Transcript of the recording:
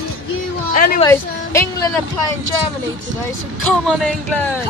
You are Anyways, awesome. England are playing Germany today, so come on England!